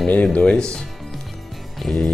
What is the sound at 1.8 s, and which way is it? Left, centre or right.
Music, centre.